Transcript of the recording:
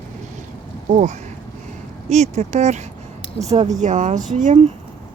О, і тепер зав'язуємо.